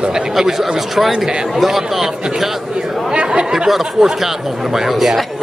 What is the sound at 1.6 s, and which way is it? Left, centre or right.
Speech, centre.